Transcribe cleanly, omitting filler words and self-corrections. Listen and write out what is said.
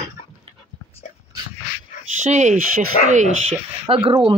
Шеище, шеище. Огромное.